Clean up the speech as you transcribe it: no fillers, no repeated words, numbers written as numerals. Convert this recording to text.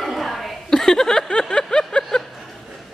About it.